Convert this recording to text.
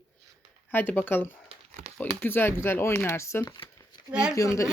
Hadi bakalım. Güzel güzel oynarsın. Videonu da.